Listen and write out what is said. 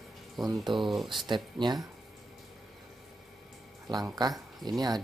Untuk stepnya, langkah ini.